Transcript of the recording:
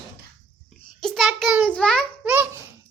3 dakikamız var ve.